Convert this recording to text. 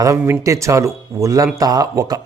పదం వింటే చాలు ఒళ్ళంతా ఒక